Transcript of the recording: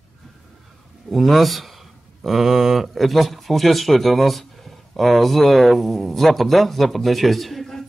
У нас, это у нас получается, что это у нас запад, да? Западная часть.